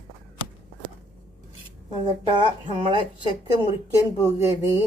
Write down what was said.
എന്നിട്ടോ നമ്മളെ ചക്ക മുറിക്കാൻ പോകുകയാണ്.